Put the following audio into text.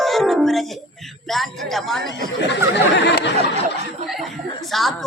ஏறின பிறகு பேண்ட் டமான்னு சாக்கு.